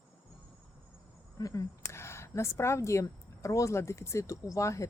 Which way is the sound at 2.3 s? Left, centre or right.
Left.